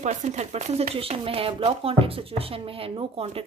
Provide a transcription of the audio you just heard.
Person third person situation में है, block contact situation में है, नो कॉन्टैक्ट।